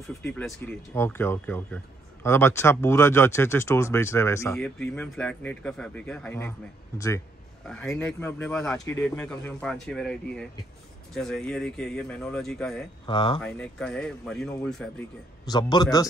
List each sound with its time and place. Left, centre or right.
0.2 s speech: centre
7.6 s speech: centre
13.0 s speech: left
13.4 s speech: centre
15.5 s speech: centre